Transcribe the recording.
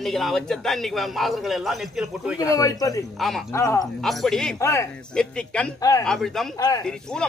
இன்னைக்கு நான் வச்சதான் இன்னைக்கு மாதர்கள் எல்லாம் நெத்தியில போட்டு வைக்கிறாங்க. வைப்பது. ஆமா. அப்படி நெற்றிக்கண், அமிழ்தம், திரிசூலம்.